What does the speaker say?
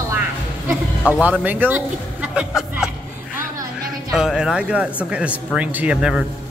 A lot. A lot of mango? I don't know, I've never tried. And I got some kind of spring tea. I've never